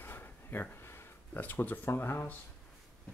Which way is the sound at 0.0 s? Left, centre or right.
Left.